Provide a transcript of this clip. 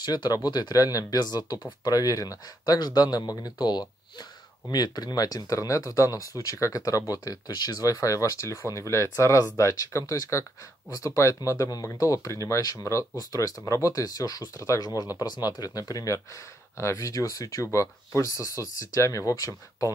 Все это работает реально без затупов, проверено. Также данная магнитола умеет принимать интернет. В данном случае как это работает? То есть через Wi-Fi ваш телефон является раздатчиком, то есть как выступает модем и магнитола принимающим устройством. Работает все шустро. Также можно просматривать, например, видео с YouTube, пользоваться соцсетями. В общем,